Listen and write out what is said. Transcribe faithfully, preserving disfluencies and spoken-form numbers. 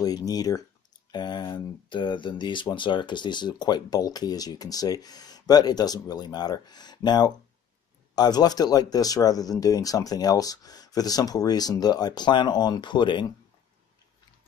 Neater and uh, than these ones are, because these are quite bulky, as you can see, but it doesn't really matter. Now, I've left it like this rather than doing something else for the simple reason that I plan on putting